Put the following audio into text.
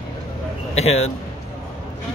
And you